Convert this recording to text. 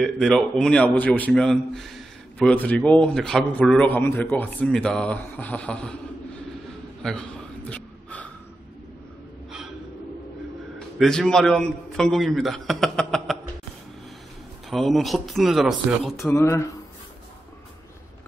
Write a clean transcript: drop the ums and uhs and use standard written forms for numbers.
내일 어머니 아버지 오시면 보여드리고 이제 가구 고르러 가면 될 것 같습니다. 하하하. 아이고, 내 집 마련 성공입니다. 다음은 커튼을 달았어요. 커튼을.